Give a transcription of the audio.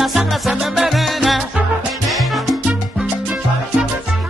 La sangre se me envenena.